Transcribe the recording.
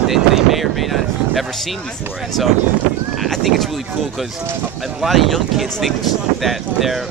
They may or may not have ever seen before. And so I think it's really cool because a lot of young kids think that their